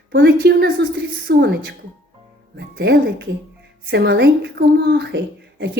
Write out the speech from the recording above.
Полетів назустріч сонечку. Метелики – це маленькі комахи, які